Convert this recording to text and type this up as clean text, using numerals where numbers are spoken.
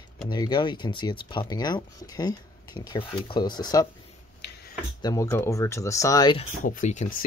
And there you go, you can see it's popping out. Okay, can carefully close this up. Then we'll go over to the side. Hopefully you can see.